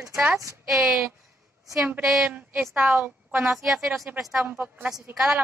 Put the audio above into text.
El Chas, siempre he estado, cuando hacía cero siempre he estado un poco clasificada. La